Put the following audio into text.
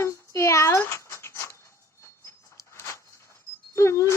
เขียว